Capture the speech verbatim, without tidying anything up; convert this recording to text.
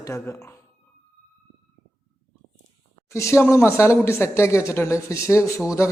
സെറ്റാക്കുക. Fish നമ്മൾ മസാല കൂട്ടി സെറ്റാക്കി വെച്ചിട്ടുണ്ട്. ഫിഷ് സൂത.